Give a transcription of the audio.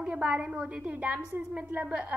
के बारे में होती थी। डैमसल्स मतलब।